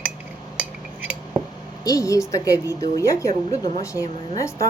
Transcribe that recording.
І є таке відео, як я роблю домашній майонез та